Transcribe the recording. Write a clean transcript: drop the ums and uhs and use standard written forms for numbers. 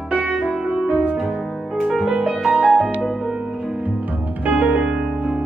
(no speech)